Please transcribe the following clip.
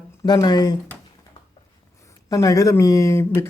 ด้านในก็จะมีเบรก